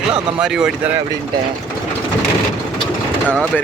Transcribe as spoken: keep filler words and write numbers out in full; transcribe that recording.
அந்த மாதிரி ஓட்டி தரேன் அப்படின்ட்டேன். அதனால்.